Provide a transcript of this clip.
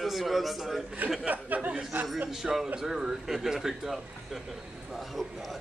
Website. Yeah, but he's going to read the Charlotte Observer. It gets picked up. I hope not.